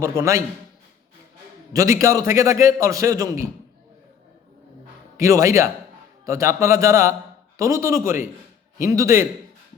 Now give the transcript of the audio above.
সম্পর্ক নাই। যদি কারো থেকে থাকে তাহলে সেও জঙ্গি। প্রিয় ভাইরা, তো আপনারা যারা তনু তনু করে হিন্দুদের